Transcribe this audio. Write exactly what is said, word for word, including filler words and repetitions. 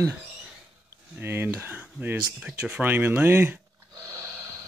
And there's the picture frame in there.